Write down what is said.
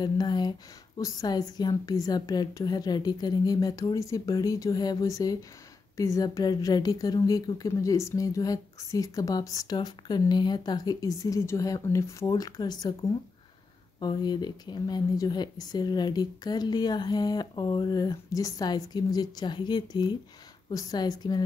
करना है उस साइज़ की हम पिज़्ज़ा ब्रेड जो है रेडी करेंगे। मैं थोड़ी सी बड़ी जो है वो इसे pizza bread ready करूँगी क्योंकि मुझे इसमें जो है सीख कबाब स्टफ़्ड करने हैं ताकि इजीली जो है उन्हें फ़ोल्ड कर सकूँ। और ये देखें मैंने जो है इसे रेडी कर लिया है और जिस साइज़ की मुझे चाहिए थी उस साइज़ की मैंने।